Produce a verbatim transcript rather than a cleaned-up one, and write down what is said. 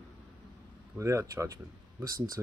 Without judgment, listen to.